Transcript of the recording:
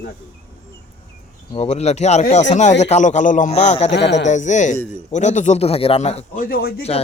গোবরের লাঠি আরেকটা আছে না, ওই যে কালো কালো লম্বা কাটে কাটে দেয় যে, ওইটা তো জ্বলতে থাকে রান্না। ওই যে ওইদিকে।